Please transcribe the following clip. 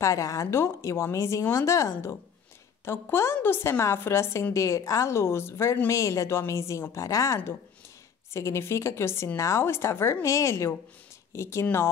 Parado e o homenzinho andando. Então, quando o semáforo acender a luz vermelha do homenzinho parado, significa que o sinal está vermelho e que